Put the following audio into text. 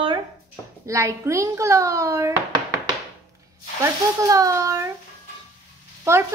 Light green color, purple color, purple.